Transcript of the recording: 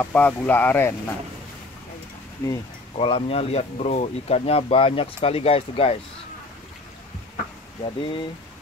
Kelapa gula aren. Nah, nih kolamnya lihat bro, ikannya banyak sekali guys tuh guys. Jadi.